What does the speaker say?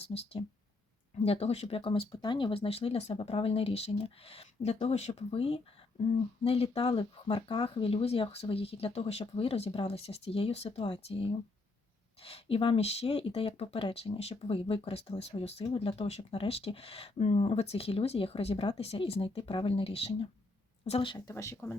Для того, щоб в якомусь питанні ви знайшли для себе правильне рішення, для того, щоб ви не літали в хмарках, в ілюзіях своїх, і для того, щоб ви розібралися з цією ситуацією. І вам іще іде як попередження, щоб ви використали свою силу для того, щоб нарешті в цих ілюзіях розібратися і знайти правильне рішення. Залишайте ваші коментарі.